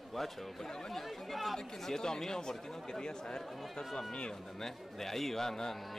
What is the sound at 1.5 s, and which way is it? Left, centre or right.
Speech, centre.